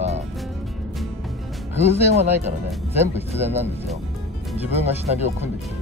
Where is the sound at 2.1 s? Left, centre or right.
Right.